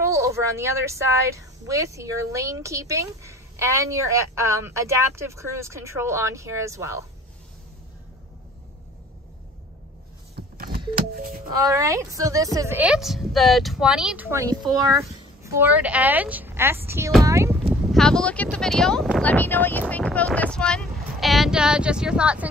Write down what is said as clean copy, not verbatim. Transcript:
Over on the other side with your lane keeping and your adaptive cruise control on here as well. All right, so this is it, the 2024 Ford Edge ST line. Have a look at the video. Let me know what you think about this one and just your thoughts and